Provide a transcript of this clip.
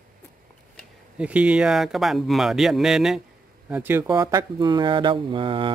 Khi các bạn mở điện lên ấy, chưa có tác động.